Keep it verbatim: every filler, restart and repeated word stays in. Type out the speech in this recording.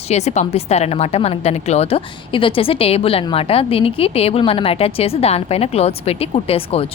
చేసి పంపిస్తారనమాట మనకు దాని క్లాత్. ఇది వచ్చేసి టేబుల్ అనమాట. దీనికి టేబుల్ మనం అటాచ్ చేసి దానిపైన క్లాత్స్ పెట్టి కుట్టేసుకోవచ్చు.